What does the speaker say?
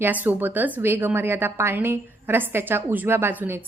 यासोबतच वेगमर्यादा पाळणे, रस्त्याच्या उजव्या बाजूने.